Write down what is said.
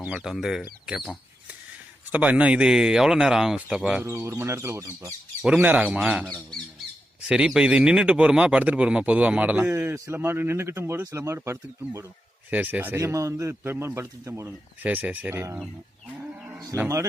அவங்கள்ட்ட வந்து கேட்போம். சித்தப்பா, இன்னும் இது எவ்வளோ நேரம் ஆகும் சித்தப்பா? ஒரு மணி நேரத்தில் ஓட்டணும்ப்பா. ஒரு மணி நேரம் ஆகுமா? ஒரு மணி நேரம், ஒரு மணி நேரம். சரி, இப்போ இது நின்றுட்டு போருமா படுத்துட்டு போருமா பொதுவாக மாடெல்லாம்? இது சில மாடு நின்றுக்கிட்டும் போடும், சில மாடு படுத்துக்கிட்டும் போடும். சரி சரி சரி. அதிகமாக வந்து பெரும்பாலும் படுத்துக்கிட்டு தான் போடுங்க. சரி சரி சரி. ஆமாம், சில மாடு.